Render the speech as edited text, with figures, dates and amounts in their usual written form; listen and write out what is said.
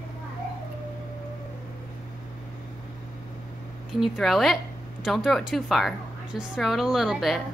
Can you throw it? Don't throw it too far. Just throw it a little bit.